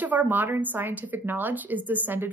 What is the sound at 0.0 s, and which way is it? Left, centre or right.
Speech, right.